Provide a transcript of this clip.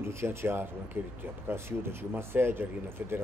Tinha teatro naquele tempo. Cacilda tinha uma sede ali na Federação.